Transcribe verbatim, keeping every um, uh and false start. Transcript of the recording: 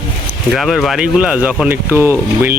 গ্রামের বাড়িগুলা যখন একটু।